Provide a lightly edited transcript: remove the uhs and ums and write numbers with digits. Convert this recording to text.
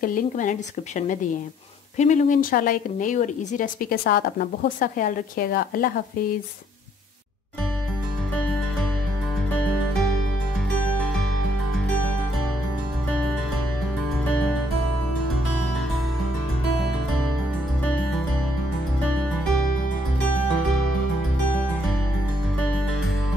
के लिंक मैंने डिस्क्रिप्शन में दिए हैं। फिर मिलूंगी इंशाल्लाह एक नई और इजी रेसिपी के साथ। अपना बहुत सा ख्याल रखिएगा। अल्लाह हाफिज़।